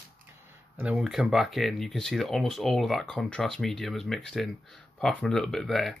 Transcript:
And then when we come back in, you can see that almost all of that contrast medium is mixed in, apart from a little bit there.